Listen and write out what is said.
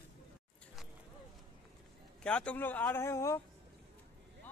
क्या तुम लोग आ रहे हो?